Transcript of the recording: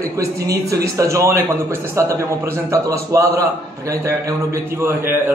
Questo inizio di stagione, quando quest'estate abbiamo presentato la squadra, praticamente è un obiettivo che